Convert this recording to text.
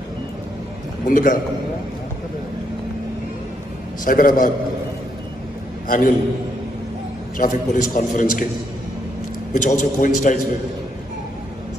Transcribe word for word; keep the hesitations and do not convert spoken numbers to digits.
ముందుగా Cyberabad annual traffic police కాన్ఫరెన్స్కి, which also coincides with.